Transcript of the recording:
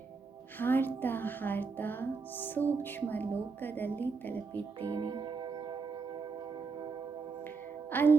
ಹಾರ್ತಾ ಹಾರ್ತಾ ಸೂಕ್ಷ್ಮ ಲೋಕದಲ್ಲಿ ತಲುಪಿದ್ದೇನೆ. ಅಲ್ಲಿ.